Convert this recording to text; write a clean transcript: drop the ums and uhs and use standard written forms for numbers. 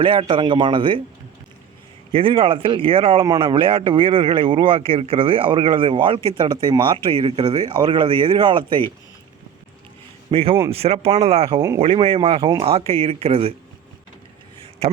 விளையாட்டரங்கமானது எதிர்காலத்தில் ஏராளமான விளையாட்டு வீரர்களை உருவாக்க இருக்கிறது. அவர்களது வாழ்க்கை தடத்தை மாற்ற இருக்கிறது. அவர்களது எதிர்காலத்தை மிகவும் சிறப்பானதாகவும் ஒளிமயமாகவும் ஆக்க இருக்கிறது.